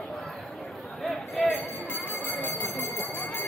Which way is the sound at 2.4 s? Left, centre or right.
Left.